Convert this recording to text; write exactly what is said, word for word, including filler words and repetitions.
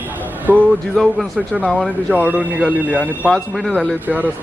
तो जिजाऊ कन्स्ट्रक्शन नावाने त्याची ऑर्डर निघालेली आहे आणि पाच महिने झाले त्या रस्त्याला.